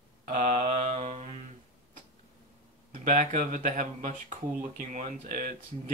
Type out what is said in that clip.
The back of it, they have a bunch of cool looking ones. It's